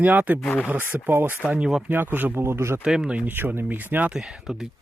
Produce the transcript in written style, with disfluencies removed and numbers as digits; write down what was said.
Зняти, бо розсипав останній вапняк, уже було дуже темно і нічого не міг зняти. Тоді.